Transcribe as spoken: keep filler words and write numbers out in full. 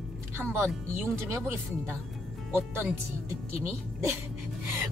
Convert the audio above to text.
한번 이용 좀 해보겠습니다. 어떤지 느낌이. 네.